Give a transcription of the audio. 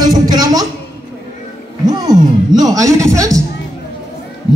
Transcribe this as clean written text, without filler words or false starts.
From Kerama? No. Are you different?